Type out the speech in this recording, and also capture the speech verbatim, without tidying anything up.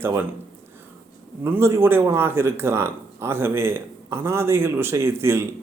அவன் நுண்ணறிவுடையவனாக இருக்கிறான். ஆகவே அனாதைகள் விஷயத்தில்.